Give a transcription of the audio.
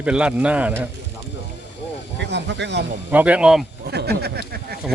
เป็นราดหน้านะฮะ แกงอ่อมครับแกงอ่อม เอาแกงออม